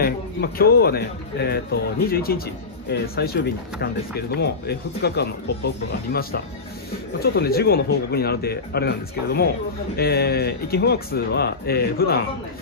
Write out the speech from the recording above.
今日はね、21日、最終日に来たんですけれども、2日間のポップアップがありました。ちょっとね、事後の報告になるのであれなんですけれども、イキフワークスは、普段、